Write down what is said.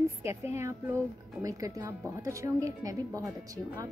कैसे हैं आप लोग? उम्मीद करती हूँ आप बहुत अच्छे होंगे। मैं भी बहुत अच्छी हूँ। आप।